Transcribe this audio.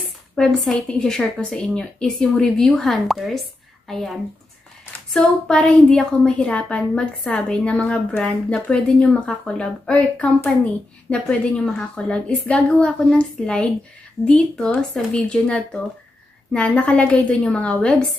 Website na i-share ko sa inyo is yung Review Hunters. Ayan. So, para hindi ako mahirapan magsabi ng mga brand na pwede nyo makakolab or company na pwede nyo makakolab is gagawa ko ng slide dito sa video na to na nakalagay doon yung mga website.